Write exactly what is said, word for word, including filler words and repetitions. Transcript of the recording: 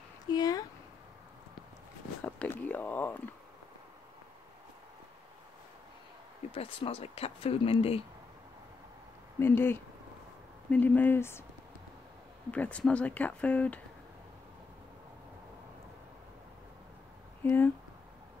Yeah? A big yawn. Your breath smells like cat food, Mindy. Mindy. Mindy Moose. Your breath smells like cat food. Yeah?